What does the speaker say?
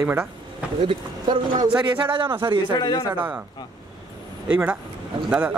एक minute sir, ये side आ जाओ ना सर, ये साइड आ जाओ। एक मिनट दादा।